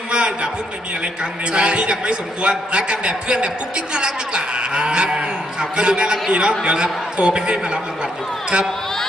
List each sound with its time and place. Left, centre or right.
0.1 s a sound: right
1.5 s a man's voice: right
6.7 s a man's voice: right